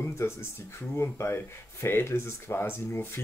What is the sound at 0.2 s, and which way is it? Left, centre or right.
Speech, left.